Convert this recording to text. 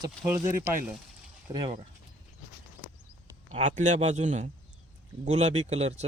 फळ जरी पाहिलं तर हे बघा, आतल्या बाजूनं गुलाबी कलरचं.